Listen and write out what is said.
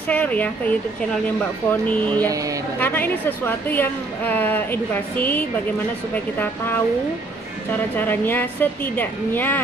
Share ya ke YouTube channelnya Mbak Foni ya. Karena ini sesuatu yang edukasi bagaimana supaya kita tahu cara-caranya setidaknya.